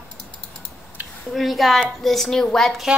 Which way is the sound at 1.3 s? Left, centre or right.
Centre.